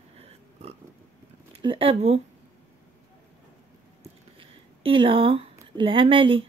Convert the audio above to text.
الأب إلى العمل.